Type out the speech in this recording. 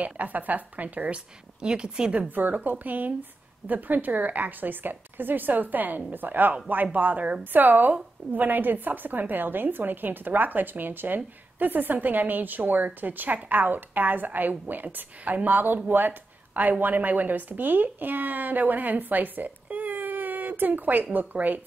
FFF printers, you could see the vertical panes. The printer actually skipped because they're so thin. It was like, oh, why bother? So when I did subsequent buildings, when it came to the Rockledge Mansion, this is something I made sure to check out as I went. I modeled what I wanted my windows to be, and I went ahead and sliced it. It didn't quite look right.